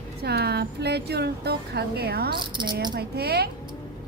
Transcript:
자, 플레줄 또 갈게요. 플레이 화이팅!